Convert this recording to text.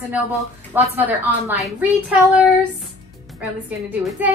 & Noble, lots of other online retailers. Riley's gonna do a